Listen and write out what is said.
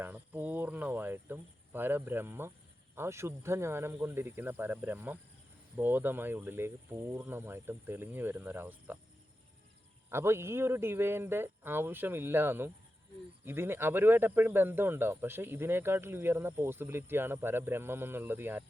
പൂർണ്ണമായിട്ടും പരബ്രഹ്മ, ആ ശുദ്ധജ്ഞാനം കൊണ്ടിരിക്കുന്ന പരബ്രഹ്മം ബോധമായി ഉള്ളിലേക്ക് പൂർണ്ണമായിട്ടും തെളിഞ്ഞു വരുന്നൊരവസ്ഥ. അപ്പോൾ ഈ ഒരു ഡിവൈന്റെ ആവശ്യമില്ല എന്നും ഇതിന് അവരുമായിട്ട് എപ്പോഴും ബന്ധമുണ്ടാവും. പക്ഷേ ഇതിനേക്കാട്ടിൽ ഉയർന്ന പോസിബിലിറ്റിയാണ് പരബ്രഹ്മം എന്നുള്ളത് ഈ.